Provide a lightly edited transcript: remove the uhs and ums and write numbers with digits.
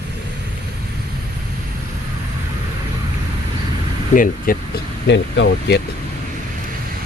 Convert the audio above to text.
เน้น7เน้น97